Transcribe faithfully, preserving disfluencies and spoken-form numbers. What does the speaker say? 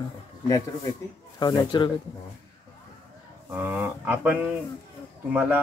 Naturopathy. हो, naturopathy. अं, आपण तुम्हाला.